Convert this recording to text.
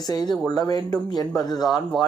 செய்து கொள்ள வேண்டும் என்பதுதான்.